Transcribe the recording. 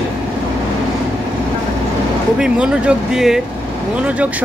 খুবই মনোযোগ দিয়ে, মনোযোগ।